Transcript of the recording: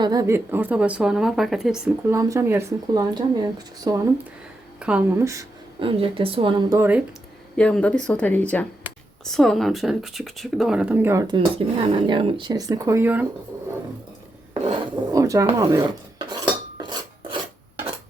Burada bir orta boy soğanım var fakat hepsini kullanmayacağım. Yarısını kullanacağım. Benim küçük soğanım kalmamış. Öncelikle soğanımı doğrayıp yağımda bir soteleyeceğim. Soğanlarımı şöyle küçük küçük doğradım gördüğünüz gibi. Hemen yağımın içerisine koyuyorum. Ocağıma alıyorum.